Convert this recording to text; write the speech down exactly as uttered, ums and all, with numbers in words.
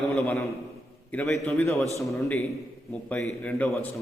మనం ఇరవై తొమ్మిదో వచనం నుండి ముప్పై రెండో వచనం.